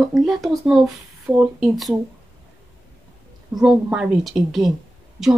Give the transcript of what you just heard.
Let us not fall into wrong marriage again. You.